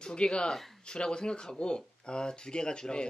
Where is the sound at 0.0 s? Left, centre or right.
Left.